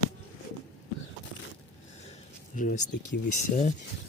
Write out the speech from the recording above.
Вже ось такі висять.